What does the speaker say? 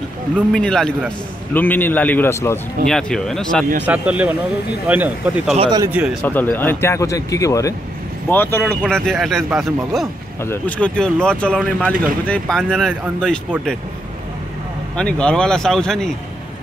Lumbini Laligurans. Lumbini Laligurans lodge यहाँ थियो होइन? सात तल्ले भन्नुभएको कि होइन, कति तल्ला? छ तल्ले थियो। छ तल्ले। अनि त्यहाँको चाहिँ के के भयो अरे? 72वटा कोठा थियो एट्याच बाथरुम भएको। हजुर। उसको त्यो लज चलाउने मालिकहरूको चाहिँ 5जना on the spot dead. अनि घरवाला साउ छ नि।